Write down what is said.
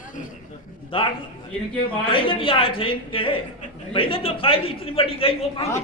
दाग इनके बाद पहले भी आए थे इनके, पहले जो फाइल इतनी बड़ी गई वो कहाँ गई?